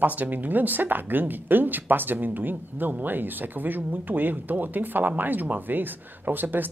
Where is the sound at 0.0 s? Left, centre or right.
Right.